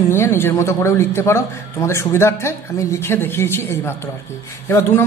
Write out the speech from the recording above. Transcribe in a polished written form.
নিয়ে নিজের মতো করেও লিখতে পারো, তোমাদের সুবিধার্থে আমি লিখে দেখিয়েছি এইমাত্র আর কি। এবার 2 নম্বর।